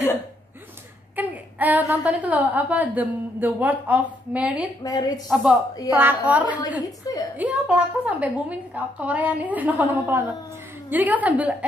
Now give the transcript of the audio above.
Kan nonton itu loh, apa, The World of Married. Marriage. Apa, pelakor. Yang lagi hits tuh ya? Iya, pelakor sampai booming ke Korea nih, nama-nama pelakor. Jadi kita sambil